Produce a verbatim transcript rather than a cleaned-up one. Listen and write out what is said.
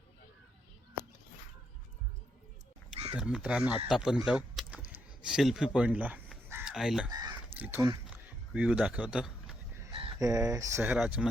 तर मित्रांनो, आत्ता आपण जाऊ सेल्फी पॉईंटला. आयला इथून व्ह्यू दाखवतो हे शहराचं.